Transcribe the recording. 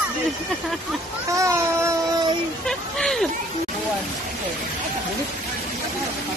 Hi!